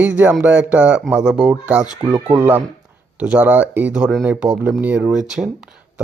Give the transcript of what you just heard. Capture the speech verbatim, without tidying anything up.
এই যে আমরা একটা মাদারবোর্ড কাজগুলো করলাম, তো যারা এই ধরনের প্রবলেম নিয়ে রয়েছেন।